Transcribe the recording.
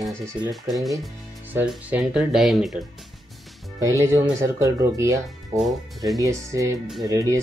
यहाँ से सिलेक्ट करेंगे सेंटर डायमीटर। पहले जो हमें सर्कल ड्रॉ किया वो रेडियस